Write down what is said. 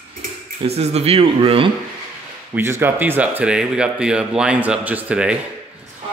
This is the view room. We just got these up today. We got the blinds up just today.